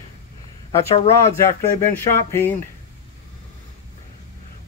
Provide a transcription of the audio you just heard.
That's our rods after they've been shot peened.